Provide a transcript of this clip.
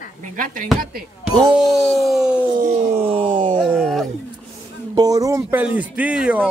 Vengate, vengate. ¡Oh! Por un pelistillo.